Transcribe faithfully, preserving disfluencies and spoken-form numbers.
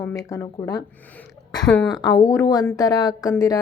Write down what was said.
ಸೌಮ್ಯಕ್ಕನೂ ಕೂಡ. ಅವರು ಒಂಥರ ಹಾಕ್ಕಂದಿರ.